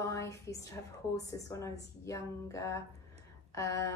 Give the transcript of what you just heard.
Life, used to have horses when I was younger.